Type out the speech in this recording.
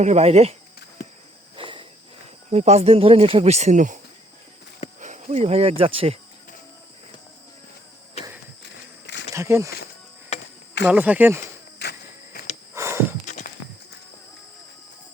বাইরে ওই 5 দিন ধরে নেটওয়ার্ক বিচ্ছিন্ন। ওই ভাই এক যাচ্ছে। থাকেন, ভালো থাকেন।